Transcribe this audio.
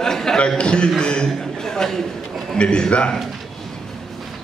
Lakini ni bidhaa.